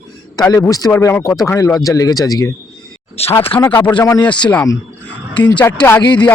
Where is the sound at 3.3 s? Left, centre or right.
Left.